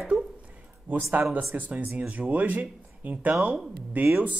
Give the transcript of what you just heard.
Gostaram das questõezinhas de hoje? Então, Deus.